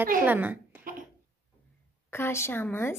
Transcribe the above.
Qilaman. Каша miz.